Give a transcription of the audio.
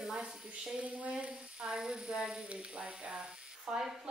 Nice to do shading with. I would give it like a 5+.